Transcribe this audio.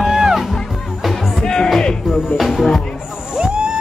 Broken glass.